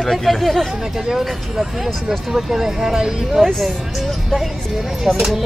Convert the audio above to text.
Se me cayeron los chilaquiles y los tuve que dejar ahí porque...